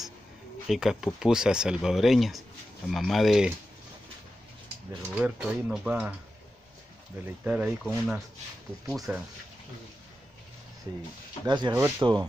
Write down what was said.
Ricas pupusas salvadoreñas. La mamá de Roberto ahí nos va a deleitar ahí con unas pupusas. Sí. Gracias, Roberto.